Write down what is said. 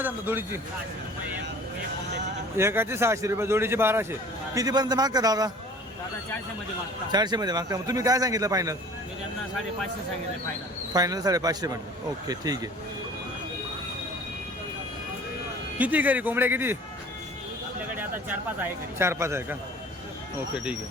जोडीची? एकाची 600 रुपये, जोडीची 1200. कितीपर्यंत मागता दादा? दादा, 400 मध्ये मागता. 400मध्ये मागता. मग तुम्ही काय सांगितलं फायनल? मी त्यांना 550 सांगितले फायनल. फायनल 550 म्हटलं. ओके, ठीक आहे. किती घरी कोंबड्या किती? आपल्याकडे आता चार पाच आहे घरी. चार पाच आहे का? ओके, ठीक आहे.